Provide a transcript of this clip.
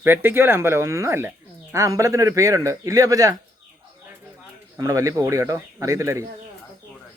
വെട്ടിക്കോല അമ്പലം ഒന്നുമല്ല. ആ അമ്പലത്തിനൊരു പേരുണ്ട് ഇല്ലേ അപ്പച്ചാ? നമ്മുടെ വല്യപ്പ ഓടി കേട്ടോ, അറിയത്തില്ലായിരിക്കും.